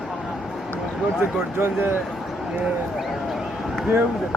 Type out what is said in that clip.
যে গর্জন, যে ঢেউ।